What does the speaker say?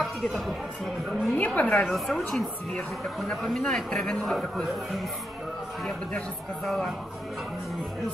Как тебе такой вкус? Мне понравился, очень свежий такой, напоминает травяной такой вкус. Я бы даже сказала, вкус.